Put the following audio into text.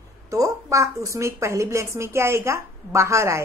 तो उसमें पहले ब्लैंक्स में क्या आएगा? बाहर आएगा।